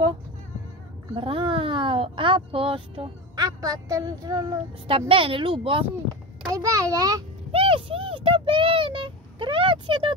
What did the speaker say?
Bravo, a posto. A posto, non sono. Sta bene, Lupo? Sì. Stai bene? Sì, sta bene. Grazie,